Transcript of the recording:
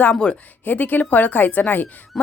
जांभूळ हे देखील फळ खायचं नाही.